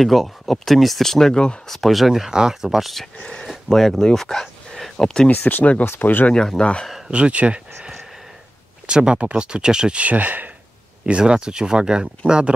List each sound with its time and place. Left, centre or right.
0.0 s speech: centre
1.7 s speech: centre
5.3 s speech: left
6.3 s speech: centre
7.1 s speech: right
10.0 s speech: right
11.1 s speech: right